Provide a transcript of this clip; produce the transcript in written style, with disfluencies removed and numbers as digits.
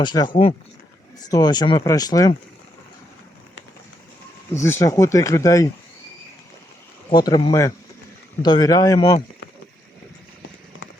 Шляху, з того, що ми пройшли, зі шляху тих людей, котрим ми довіряємо.